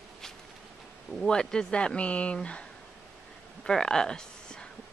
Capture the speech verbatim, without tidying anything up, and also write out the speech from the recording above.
What does that mean for us?